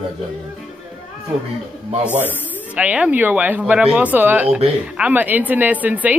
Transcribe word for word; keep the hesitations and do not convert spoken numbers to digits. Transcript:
You're supposed to be my wife. I am your wife, but I'm also a, obey. I'm an internet sensation.